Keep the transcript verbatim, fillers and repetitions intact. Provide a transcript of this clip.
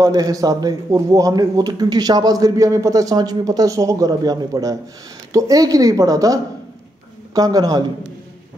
वाले हैं सर ने, और वो हमने वो तो क्योंकि शाहबाजगढ़ भी हमें पता है, सांची भी पता है, सोहगरा भी हमने पढ़ा है, तो एक ही नहीं पढ़ा था कंगन हाली।